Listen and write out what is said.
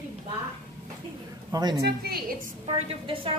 Okay na yun. Okay, it's part of the sound.